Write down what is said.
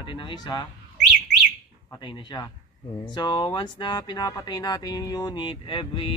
Natin ng isa, patay na siya. So, once na pinapatay natin yung unit, every